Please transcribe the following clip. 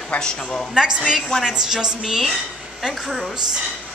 Questionable. Next week when it's just me and Cruz.